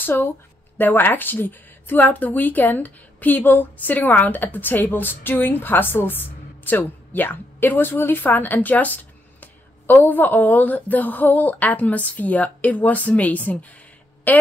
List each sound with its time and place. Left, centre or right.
0.0 s a woman's voice: left